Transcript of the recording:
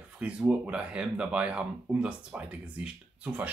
Frisur oder Helm dabei haben, um das zweite Gesicht zu verstecken.